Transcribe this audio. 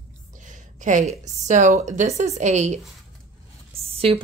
Okay, so this is a super